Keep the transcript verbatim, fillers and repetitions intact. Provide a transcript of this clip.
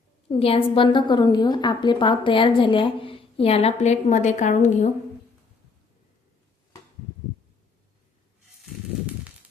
Gas बंद करून घेऊ. आपले पाव तयार झाले आहे. याला प्लेटमध्ये काढून घेऊ.